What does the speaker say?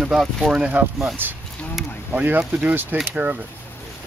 About 4.5 months. Oh my God. All you have to do is take care of it.